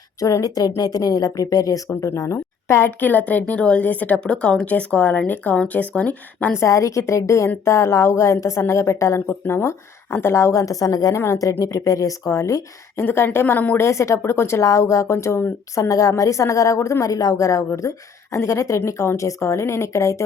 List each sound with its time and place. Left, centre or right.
0.2 s speech: left
2.0 s speech: left
2.3 s a woman's voice: left
3.0 s a woman's voice: left
6.6 s a woman's voice: left
13.0 s speech: left
13.7 s a woman's voice: left
14.6 s a woman's voice: left
15.7 s a woman's voice: left
18.3 s a woman's voice: left